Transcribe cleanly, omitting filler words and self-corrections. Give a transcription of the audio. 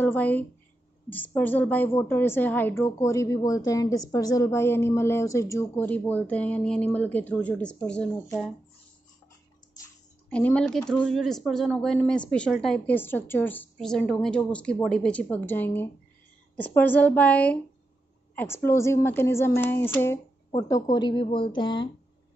Dispersal by water, इसे हाइड्रोकोरी भी बोलते हैं। Dispersal by animal है, उसे जूकोरी बोलते हैं, यानी एनिमल के थ्रू जो डिस्पर्जन होता है। एनिमल के थ्रू जो डिस्पर्जन होगा, इनमें स्पेशल टाइप के स्ट्रक्चर्स प्रेजेंट होंगे जो उसकी बॉडी पे चिपक जाएंगे। Dispersal bye explosive mechanism है, इसे ऑटोकोरी भी बोलते हैं।